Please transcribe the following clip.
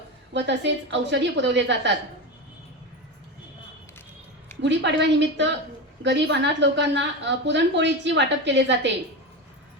व तसेच औषधी पुरवले जातात. गुढीपाडव्यानिमित्त गरीब अनाथ लोकांना पुरणपोळीची वाटप केले जाते.